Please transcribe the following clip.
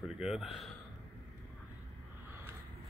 Pretty good.